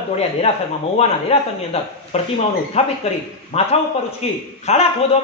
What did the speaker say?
દોડ્યા દેરાસરમાં, મહુવાના દેરાસરની અંદર પ્રતિમાઓને સ્થાપિત કરી માથા ઉપર ઉચકી ખાડા ખોદવા.